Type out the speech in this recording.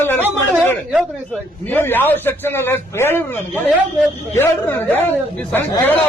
ಹೇಳ್ತೀನಿ ಸರ್. ನೀವು ಯಾವ ಸೆಕ್ಷನ್ ಅಲ್ಲಿ ಹೇಳಿದ್ರು ನನಗೆ, ಹೇಳ್ರಿ ನನಗೆ. ನನಗೆ ಕೇಳೋ.